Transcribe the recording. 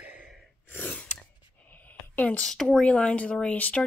And storylines of the race.